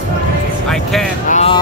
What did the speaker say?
I can't.